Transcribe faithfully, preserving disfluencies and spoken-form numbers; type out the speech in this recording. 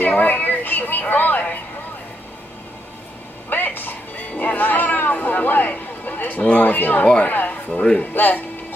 Right here keep me going. Bitch. Yeah, slow down for what? Slow down for what? For real. Left.